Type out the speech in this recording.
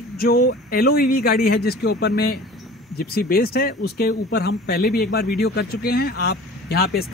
जो LOEV गाड़ी है जिसके ऊपर में जिप्सी बेस्ड है, उसके ऊपर हम पहले भी एक बार वीडियो कर चुके हैं। आप यहाँ पे इसका